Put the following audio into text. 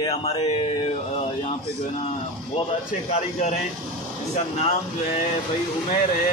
हमारे यहाँ पे जो है ना बहुत अच्छे कारीगर हैं, इनका नाम जो है भाई उमेर है।